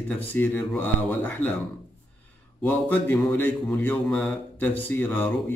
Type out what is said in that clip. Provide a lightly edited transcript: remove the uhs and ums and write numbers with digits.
تفسير الرؤى والأحلام، وأقدم إليكم اليوم تفسير رؤيا.